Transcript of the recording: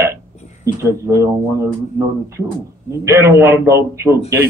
Because they don't want to know the truth, nigga. They don't want to know the truth. They